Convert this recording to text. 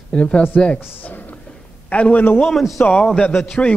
In dem Vers 6. And when the woman saw that the tree